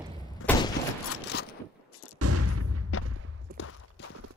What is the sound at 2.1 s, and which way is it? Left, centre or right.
Artillery fire, right.